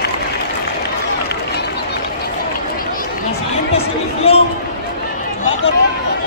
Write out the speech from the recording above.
La siguiente exhibición va con...